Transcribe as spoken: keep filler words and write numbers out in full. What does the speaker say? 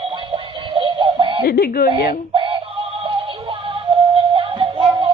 Dede goyang.